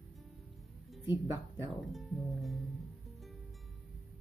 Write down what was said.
Feedback daw nung